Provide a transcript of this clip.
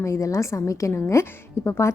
இதெல்லாம் சமைக்கணுங்க. இப்போ.